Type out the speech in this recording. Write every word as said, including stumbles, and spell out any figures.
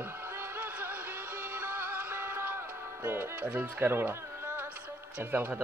तो रील्स करूँगा, एग्ज़ाम ख़त्म।